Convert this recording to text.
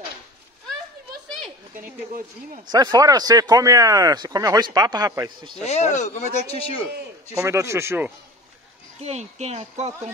Ah, e você? Nunca nem pegou Dima. Sai fora, você come arroz papa, rapaz. Sai fora. Eu, comedor de chuchu. Comedor de chuchu. Quem, qual?